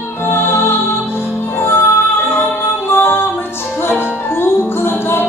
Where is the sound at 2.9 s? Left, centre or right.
Left.